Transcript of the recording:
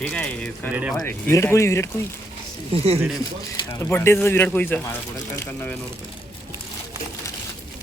Virat Kohli, Virat Kohli birthday विराट कोहलीचा. 99 रुपये.